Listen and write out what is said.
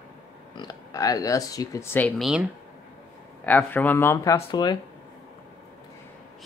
I guess you could say mean, after my mom passed away.